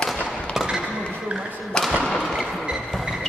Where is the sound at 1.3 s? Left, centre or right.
Right.